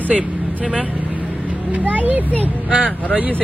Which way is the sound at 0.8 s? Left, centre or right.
Right.